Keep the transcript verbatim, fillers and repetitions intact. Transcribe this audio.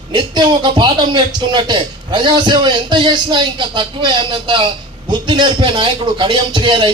నిత్యం ఒక పాఠం నేర్చుకున్నట్టే. ప్రజాసేవ ఎంత చేసినా ఇంకా తక్కువే అన్నంత బుద్ధి నేర్పే నాయకుడు కడియం శ్రీహరి.